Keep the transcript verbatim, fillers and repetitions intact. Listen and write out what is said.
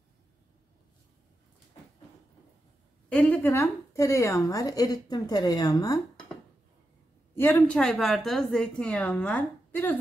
elli gram tereyağım var. Erittim tereyağımı. Yarım çay bardağı zeytinyağım var. Biraz